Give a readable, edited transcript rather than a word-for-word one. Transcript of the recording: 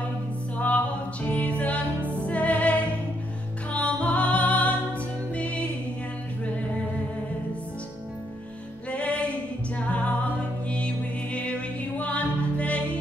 Of Jesus say, come unto me and rest. Lay down, ye weary one, lay.